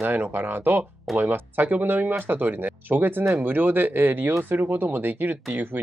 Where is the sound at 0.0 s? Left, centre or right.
Right.